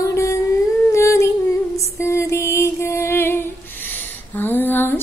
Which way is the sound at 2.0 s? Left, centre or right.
Left.